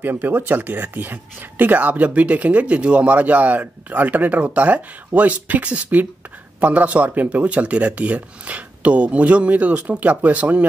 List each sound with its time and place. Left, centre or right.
0.0 s speech: right